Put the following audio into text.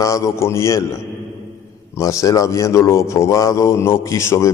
Con hiel. Mas él, habiéndolo probado, no quiso beber.